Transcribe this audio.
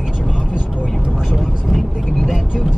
Get your office or your commercial office cleaned, they can do that too.